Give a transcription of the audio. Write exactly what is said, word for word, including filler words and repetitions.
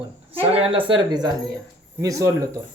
सगळ्यांना सर्दी झाली आहे. मी सोडलो तर.